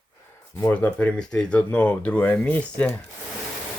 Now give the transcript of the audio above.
Можна перемістити з одного в друге місце.